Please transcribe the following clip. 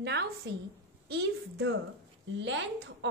Now see, if the length